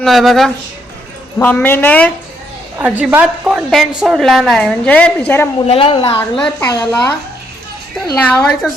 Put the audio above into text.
नाही बघा, मम्मीने अजिबात कॉन्टॅक्ट सोडला नाही. म्हणजे बिचाऱ्या मुलाला लागलंय पायाला, तर लावायचं.